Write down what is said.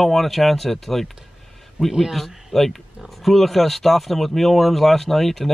Want to chance it. Like we just like Kulika stuffed them with mealworms last night, and